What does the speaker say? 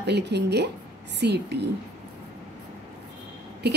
पे लिखेंगे CT, ठीक है।